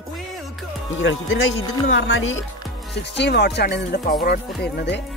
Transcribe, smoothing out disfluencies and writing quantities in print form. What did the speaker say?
എനിക്ക് കളിക്കും. ഇതിന് ഗൈസ്, ഇതെന്ന് പറഞ്ഞാൽ 16 വാട്ട്സ് ആണ് ഇതിന്റെ പവർ ഔട്ട്പുട്ട് വരുന്നത്.